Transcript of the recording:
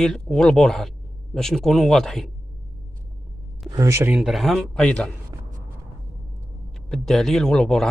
والبرهان باش نكونوا واضحين. 20 درهم أيضا بالدليل والبرهان.